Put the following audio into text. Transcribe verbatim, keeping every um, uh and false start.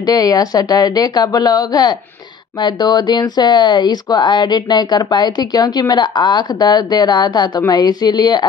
या सैटरडे का ब्लॉग है। मैं दो दिन से इसको एडिट नहीं कर पाई थी क्योंकि मेरा आँख दर्द दे रहा था, तो मैं इसीलिए।